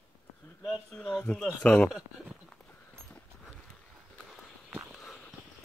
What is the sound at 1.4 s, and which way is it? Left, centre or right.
Speech, left.